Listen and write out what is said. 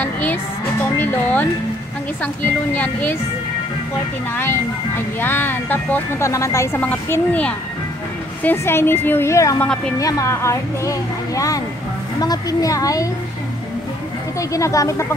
Is ito melon. Ang isang kilo niyan is 49. Ayan. Tapos punta naman tayo sa mga pinya. Since Chinese New Year, ang mga pinya maaarte. Ayan. Ang mga pinya ay ito ay ginagamit na pang